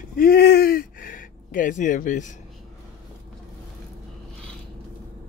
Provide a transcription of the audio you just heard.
Yeah. Guys, see her face.